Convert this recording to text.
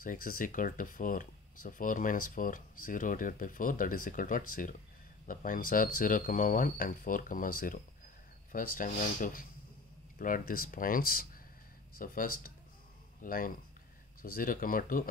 So x is equal to 4. So 4 minus 4, 0 divided by 4, that is equal to what? 0. The points are 0 comma 1 and 4 comma 0. First I am going to plot these points. So first line, so 0 comma 2.